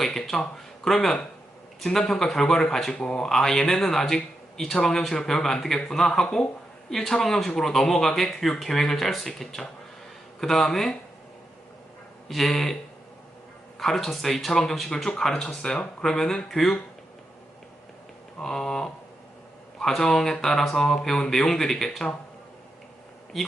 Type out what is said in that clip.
있겠죠. 그러면 진단평가 결과를 가지고 아, 얘네는 아직 2차 방정식을 배우면 안 되겠구나 하고 1차 방정식으로 넘어가게 교육 계획을 짤 수 있겠죠. 그 다음에 이제 가르쳤어요. 2차 방정식을 쭉 가르쳤어요. 그러면은 교육 과정에 따라서 배운 내용들이겠죠.